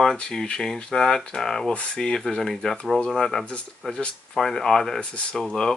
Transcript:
To change that. We'll see if there's any death rolls or not. I just find it odd that this is so low.